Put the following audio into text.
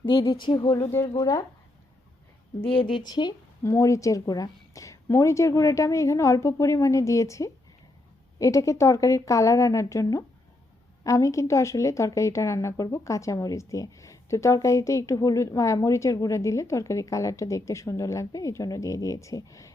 দিয়ে দিচ্ছি হলুদের গুঁড়া, দিয়ে দিচ্ছি মরিচের গুঁড়া। মরিচের গুঁড়াটা আমি এখানে অল্প পরিমাণে দিয়েছি, এটাকে তরকারির কালার আনার জন্য। আমি কিন্তু আসলে তরকারিটা রান্না করব কাঁচা মরিচ দিয়ে। তো তরকারিতে একটু হলুদ মরিচের গুঁড়া দিলে তরকারির কালারটা দেখতে সুন্দর লাগবে, এই জন্য দিয়ে দিয়েছি।